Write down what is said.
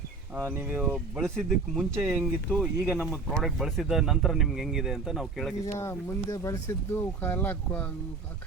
ನೀವು ಬಳಸಿದ್ದಕ್ಕೆ ಮುಂಚೆ ಹೆಂಗಿತ್ತು, ಈಗ ನಮ್ಮ ಪ್ರಾಡಕ್ಟ್ ಬಳಸಿದ ನಂತರ ನಿಮ್ಗೆ ಹೆಂಗಿದೆ ಅಂತ ನಾವು ಕೇಳಕ್ಕೆ ಈಗ ಮುಂದೆ ಬಳಸಿದ್ದು ಎಲ್ಲ.